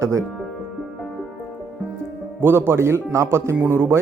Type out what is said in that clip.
பூதப்பாடியில் 43 ரூபாய்.